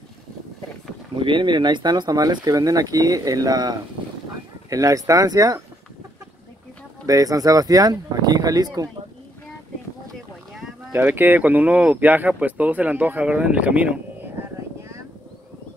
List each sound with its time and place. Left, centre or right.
1.1 s speech: right
7.1 s speech: right
10.9 s speech: right